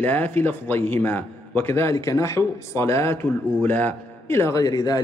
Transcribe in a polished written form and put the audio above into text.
لفظيهما، وكذلك نحو صلاة الأولى، إلى غير ذلك.